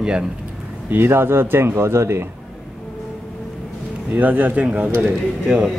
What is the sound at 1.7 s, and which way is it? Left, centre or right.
Speech, right.